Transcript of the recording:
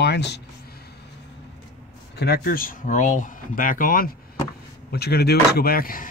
Lines, connectors are all back on. What you're going to do is go back.